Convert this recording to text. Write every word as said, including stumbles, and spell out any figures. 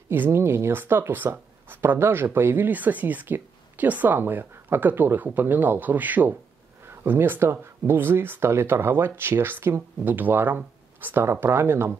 Изменения статуса в продаже появились сосиски, те самые, о которых упоминал Хрущев. Вместо бузы стали торговать чешским Будваром, Старопраменом.